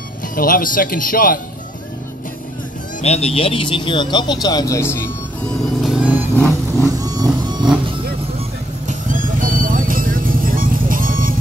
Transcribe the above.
He'll have a second shot. Man, the Yeti's in here a couple times, I see.